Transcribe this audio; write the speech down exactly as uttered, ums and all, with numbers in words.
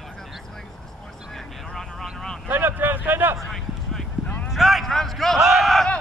Tighten up, Travis, tighten up. Strike, Travis, go!